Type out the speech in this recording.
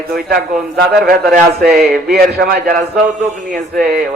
দুইটা গুণ যাদের ভেতরে আছে, বিয়ের সময় যারা যৌতুক নিয়েছে।